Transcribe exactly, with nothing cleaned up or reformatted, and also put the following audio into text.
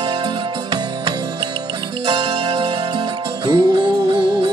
Tu.